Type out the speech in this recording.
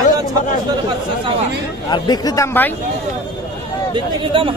আর বিক্রির দাম ভাই? বিক্রির দাম।